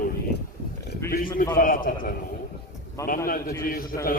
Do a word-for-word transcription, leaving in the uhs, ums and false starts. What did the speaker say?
Byliśmy dwa lata temu. Mam nadzieję, że ten